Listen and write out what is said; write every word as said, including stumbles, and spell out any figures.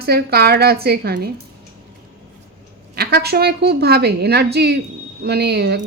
Card আছে এখানে। এক এক সময় খুব ভাবে, এনার্জি মানে।